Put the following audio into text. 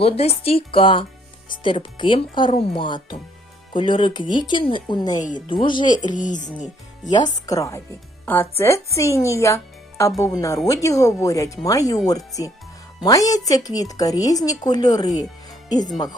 Холодостійка, з терпким ароматом. Кольори квітів у неї дуже різні, яскраві. А це цинія, або в народі говорять майорці. Має ця квітка різні кольори із.